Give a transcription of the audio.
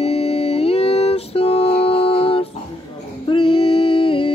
Христос.